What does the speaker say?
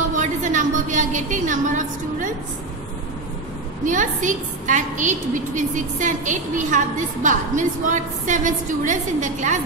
What is the number we are getting? Number of students? Near 6 and 8, between 6 and 8 we have this bar. Means what? 7 students in the class.